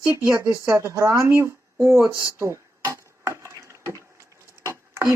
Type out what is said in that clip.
250 грамів оцту. І